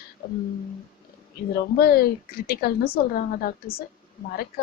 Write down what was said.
இது ரொம்ப கிரிட்டிக்கல்னு சொல்கிறாங்க டாக்டர்ஸு. மறக்க.